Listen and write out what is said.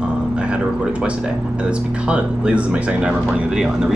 I had to record it twice a day, and it's because, like, this is my second time recording the video, and the reason